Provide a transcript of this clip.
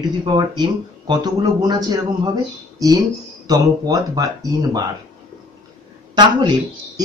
To the power m কতগুলো গুণ আছে এরকম ভাবে? এন তম পদ বা এন বার। তাহলে।